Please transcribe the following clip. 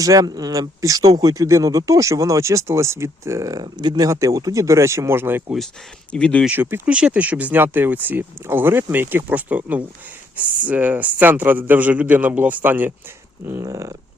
Вже підштовхують людину до того, щоб вона очистилась від негативу. Тоді, до речі, можна якусь відаючу підключити, щоб зняти оці алгоритми, яких просто, ну, з центра, де вже людина була в стані.